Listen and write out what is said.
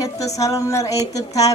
Katta salomlar aytib.